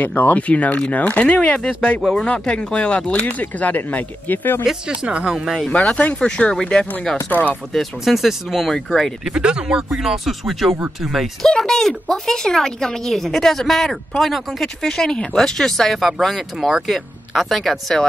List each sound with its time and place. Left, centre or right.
0.0 s speech: left
4.6 s speech: centre
5.7 s speech: left
7.2 s speech: left
7.7 s speech: centre
9.2 s speech: centre
11.4 s speech: centre